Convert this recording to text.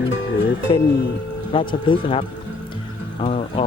หรือเส้นราชพฤกษ์ครับ อ